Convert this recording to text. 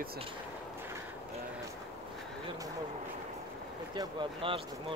Наверное, можно хотя бы однажды.